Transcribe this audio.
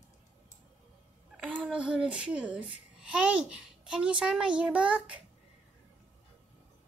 I don't know who to choose. Hey, can you sign my yearbook?